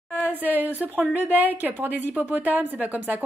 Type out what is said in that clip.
Se prendre le bec pour des hippopotames, c'est pas comme ça qu'on